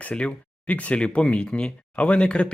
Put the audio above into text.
Пікселі помітні, але не критичні.